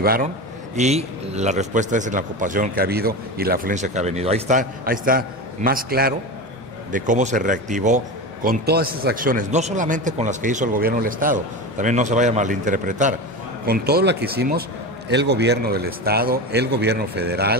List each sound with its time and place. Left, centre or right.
0.0 s a man's voice: centre